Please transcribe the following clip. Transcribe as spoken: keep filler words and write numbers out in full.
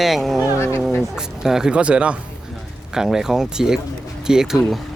งเอ่อขึ้นคอนเสิร์ตเนาะครั้งแรกของ T X G X ทู.